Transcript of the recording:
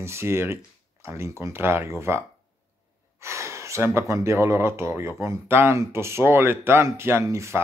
Pensieri, all'incontrario va. Sembra quando ero all'oratorio, con tanto sole tanti anni fa.